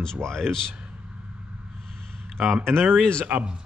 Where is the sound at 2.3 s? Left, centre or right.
Centre.